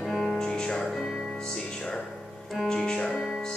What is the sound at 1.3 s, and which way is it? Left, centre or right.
Music, centre.